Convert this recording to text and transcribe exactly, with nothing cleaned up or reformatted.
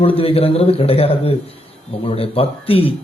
கொளுத்தி வைக்கிறேங்கிறது கிடையாது. உங்களுடைய பக்தி.